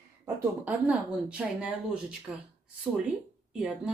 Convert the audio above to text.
Потом одна вон чайная ложечка соли и одна